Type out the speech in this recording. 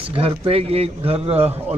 घर पे ये घर।